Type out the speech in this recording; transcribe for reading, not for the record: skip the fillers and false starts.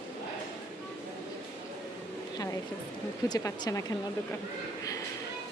হারাই ফেলছে, খুঁজে পাচ্ছে না খেলনার দোকান।